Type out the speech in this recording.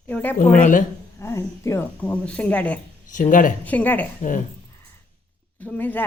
कोण एवढ्या पोळ्या म्हणालं? त्यो शिंगाड्या. शिंगाड्या. शिंगाड्या. हां. तुम्ही जा.